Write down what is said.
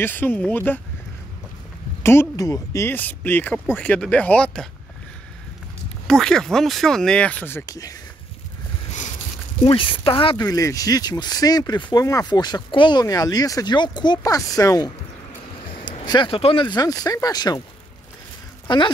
Isso muda tudo e explica o porquê da derrota. Porque vamos ser honestos aqui. O Estado ilegítimo sempre foi uma força colonialista de ocupação. Certo? Eu estou analisando sem paixão.